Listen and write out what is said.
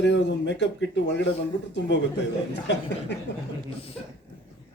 ಒಂದು ಮೇಕಪ್ ಕಿಟ್ಟು ಒಳಗಡೆ ಬಂದ್ಬಿಟ್ಟು ತುಂಬ ಗೊತ್ತಾಗಿದೆ ಅಂತ.